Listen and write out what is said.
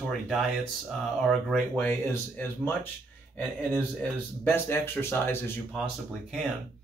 Diets are a great way, as much and as best exercise as you possibly can.